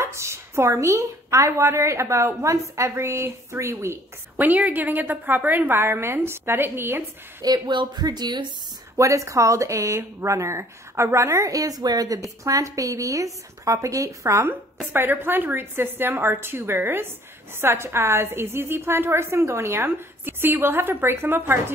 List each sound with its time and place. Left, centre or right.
0.0 s a woman's voice: right
4.4 s a woman's voice: right
7.4 s speech: right
8.9 s a woman's voice: right
14.9 s a woman's voice: right